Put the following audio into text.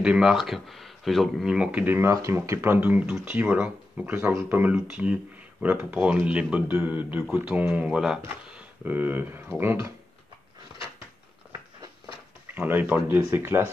Des marques, enfin, il manquait des marques, il manquait plein d'outils, voilà. Donc là, ça rajoute pas mal d'outils, voilà, pour prendre les bottes de coton, voilà, rondes. Voilà, il parle de ses classes.